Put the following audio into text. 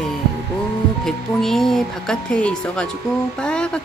그리고 백봉이 바깥에 있어가지고 빨갛게.